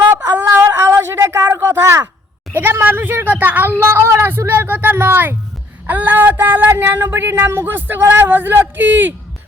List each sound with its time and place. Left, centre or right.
0.4 s a sound: right
2.5 s speech: right
3.8 s speech: right
5.8 s speech: right